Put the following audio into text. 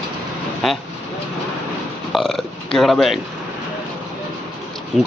હે? કેકડા બેન. હું.